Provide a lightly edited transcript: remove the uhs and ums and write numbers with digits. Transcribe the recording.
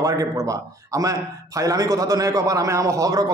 କେ ପଡ଼ବା। ଆମେ ଫାଇଲାମି କଥା ତ ନାଇଁ କହବାର୍, ଆମେ ଆମ ହକ୍ର।